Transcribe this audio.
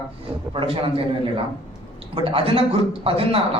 Production ಅಂತ ಏನೂ ಇರಲಿಲ್ಲ. ಬಟ್ ಅದನ್ನ.